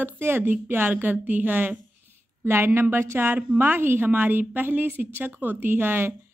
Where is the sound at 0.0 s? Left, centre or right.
Right.